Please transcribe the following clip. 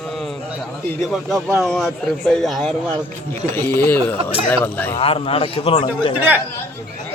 ಹಿಡಿಬೇಕಪ್ಪ ಅವ 10 ರೂಪಾಯಿ ಆಯರ್ ಮಾಡ್ತಾನೆ. ಆರು ನಾಡಕ್ಕಿದ್ ನೋಡ.